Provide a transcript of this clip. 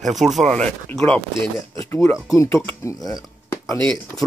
Det är fortfarande glapp i den stora kontakten. Han är.